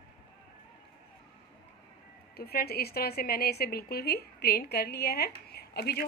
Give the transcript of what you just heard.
तो फ्रेंड्स इस तरह से मैंने इसे बिल्कुल ही प्लेन कर लिया है। अभी जो